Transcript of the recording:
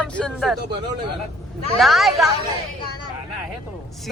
सुंदर नाही का? गाणं आहे तो.